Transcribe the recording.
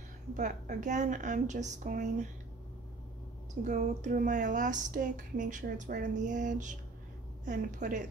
But again, I'm just going to go through my elastic, make sure it's right on the edge, and put it